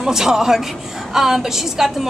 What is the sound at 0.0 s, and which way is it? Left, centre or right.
A woman's voice, centre.